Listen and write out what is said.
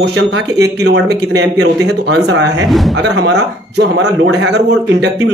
Question था कि 1 kilowatt में कितने एम्पियर होते हैं, तो आंसर आया है अगर हमारा जो हमारा लोड है अगर वो इंडक्टिव।